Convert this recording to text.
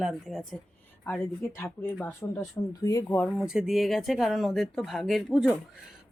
আনতে গেছে। আর এদিকে ঠাকুরের বাসন টাসন ধুয়ে ঘর মুছে দিয়ে গেছে, কারণ ওদের তো ভাগের পুজো।